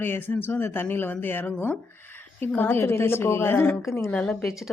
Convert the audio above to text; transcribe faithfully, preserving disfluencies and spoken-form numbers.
எசன்ஸும் அந்த தண்ணியில் வந்து இறங்கும். இப்போ வந்து காற்று வெளியில் போகாத அளவுக்கு நீங்கள் நல்லா பெட்ஷீட்டை.